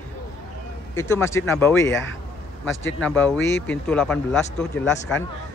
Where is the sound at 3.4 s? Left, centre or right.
Left.